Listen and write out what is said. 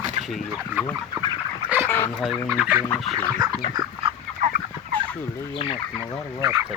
Şey yapıyor. Yani hayvanın üzerine şey yapıyor. Şöyle yem atmalar var tabii.